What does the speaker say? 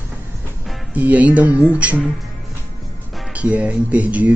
E ainda um último que é imperdível.